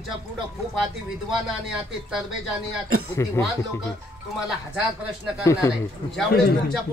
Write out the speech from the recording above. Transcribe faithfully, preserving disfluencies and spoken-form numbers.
तुमच्या पुढं खूप अति विद्वान आणि अति तरबेज आणि अति बुद्धिवान लोक तुम्हाला हजार प्रश्न करणार आहे. ज्यावेळेस तुमच्या.